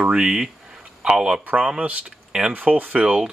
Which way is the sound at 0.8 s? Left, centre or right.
Right.